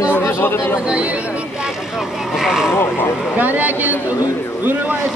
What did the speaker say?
Корякин вырывает.